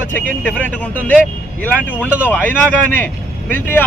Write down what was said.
Checking డిఫరెంట్గా ఉంటుంది, ఇలాంటివి ఉండదు. అయినా కానీ మిలిటరీ.